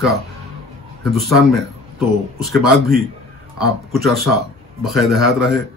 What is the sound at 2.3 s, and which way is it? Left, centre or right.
Speech, centre.